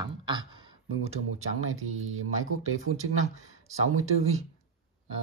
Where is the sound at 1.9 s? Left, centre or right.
Right.